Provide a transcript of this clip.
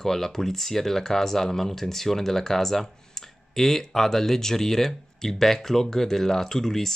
Alla pulizia della casa, alla manutenzione della casa e ad alleggerire il backlog della to-do list.